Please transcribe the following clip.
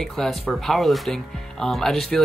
Class for powerlifting. I just feel